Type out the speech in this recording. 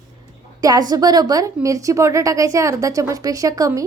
त्याचबरोबर मिरची पावडर टाकायची आहे अर्धा चमचपेक्षा कमी.